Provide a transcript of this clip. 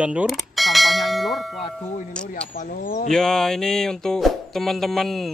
Lur. Sampahnya ini lur. Waduh, ini lur ya apa lur? Ya, ini untuk teman-teman.